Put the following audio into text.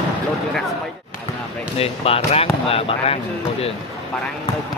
លោតជារស្មី នេះបារាំង បាទ បារាំងបងយើង បារាំងនៅ។